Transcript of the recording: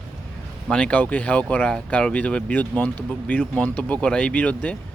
মানে কাউকে হেয় করা, কারোর বিরুদ্ধে বিরূপ মন্তব্য করা, এই বিরুদ্ধে।